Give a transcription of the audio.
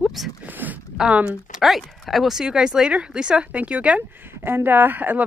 Whoops. All right. I will see you guys later. Lisa, thank you again. And I love